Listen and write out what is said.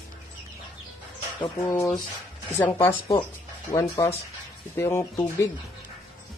Tapos, isang pass po. One pass. Ito yung tubig.